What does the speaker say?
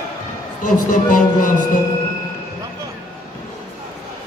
Стоп, стоп, по углам, стоп.